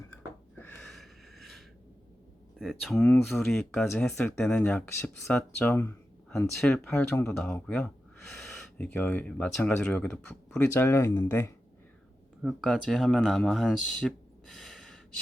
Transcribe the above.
네, 정수리까지 했을 때는 약 14.7, 8 정도 나오고요. 이게 마찬가지로 여기도 풀이 잘려 있는데 풀까지 하면 아마 한 10,